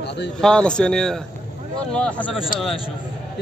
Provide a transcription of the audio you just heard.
خالص يعني. والله حسب الشغل نشوف.